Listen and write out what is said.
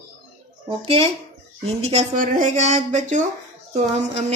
Okay, Hindi का स्वर रहेगा आज बच्चों। तो हमने।